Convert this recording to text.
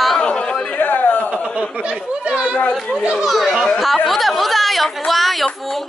好厉害哦！好，扶着扶着啊，有扶啊，有扶。